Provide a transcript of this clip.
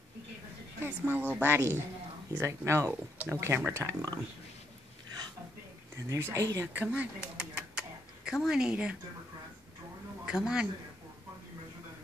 That's my little buddy. He's like, no, no camera time, Mom. Then there's Ada. Come on. Come on, Ada. Come on.